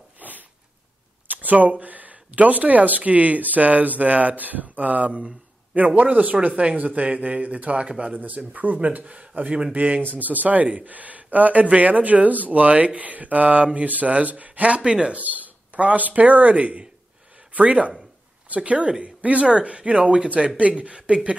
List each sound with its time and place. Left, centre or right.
0.2 s a sound: right
1.2 s speech: right
8.2 s speech: right
14.8 s speech: right
15.1 s speech: right